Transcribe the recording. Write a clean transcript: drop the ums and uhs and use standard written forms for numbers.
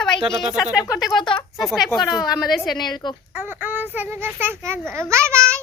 সবাইকে সাবস্ক্রাইব করতে কত, সাবস্ক্রাইব করো আমাদের চ্যানেল কো। আমার চ্যানেলকে subscribe, bye bye.